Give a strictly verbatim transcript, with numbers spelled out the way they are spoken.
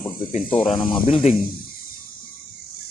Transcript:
Pagpipintura ng mga building.